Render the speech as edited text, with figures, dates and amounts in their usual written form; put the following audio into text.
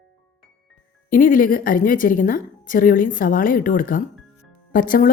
ഇനി ഇതിലേക്ക് അരിഞ്ഞു വെച്ചിരിക്കുന്ന ചെറിയുള്ളിയും സവാളയും ഇട്ട് കൊടുക്കാം. പച്ചമുളക്.